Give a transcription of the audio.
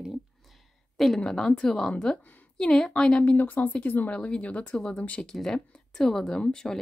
Delinmeden tığlandı. Yine aynen 1098 numaralı videoda tığladığım şekilde tığladım. Şöyle.